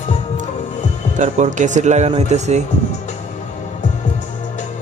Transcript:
তারপর ক্যাসেট লাগানো হইতেছে।